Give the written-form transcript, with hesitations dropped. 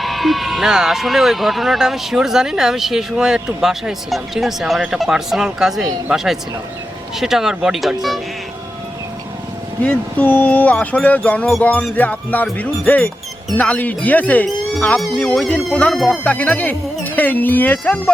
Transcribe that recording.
না, আসলে ওই ঘটনাটা আমি শিওর জানি না। আমি সেই সময় একটু বাসায় ছিলাম, ঠিক আছে? আমার একটা পার্সোনাল কাজে বাসায় ছিলাম, সেটা আমার বডিগার্ড জানে। কিন্তু আসলে জনগণ যে আপনার বিরুদ্ধে নালিশ দিয়েছে, আপনি ওই দিন প্রধান বক্তাকে নাকি ঠেঙিয়েছেন।